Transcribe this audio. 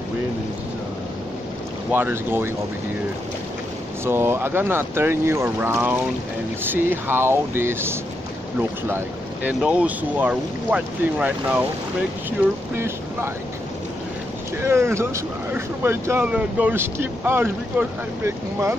Wind is, water's going over here. So I'm gonna turn you around and see how this looks like. And those who are watching right now, make sure please like, share, subscribe to my channel. Don't skip us because I make money.